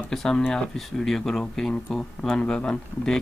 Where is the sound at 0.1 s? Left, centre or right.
Centre.